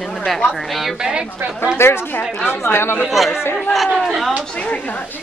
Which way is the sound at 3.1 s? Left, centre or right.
Centre.